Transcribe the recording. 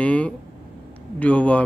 जो।